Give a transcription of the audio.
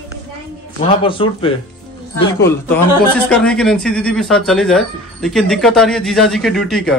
वहाँ पर शूट पे। बिल्कुल, तो हम कोशिश कर रहे हैं कि नैन्सी दीदी भी साथ चले जाए, लेकिन दिक्कत आ रही है जीजा जी के ड्यूटी का।